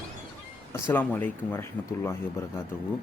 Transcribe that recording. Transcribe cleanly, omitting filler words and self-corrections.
அஸ்ஸலாமு அலைக்கும் வரஹ்மத்துல்லாஹி வபரகாத்துஹு.